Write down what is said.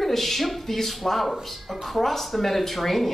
Going to ship these flowers across the Mediterranean.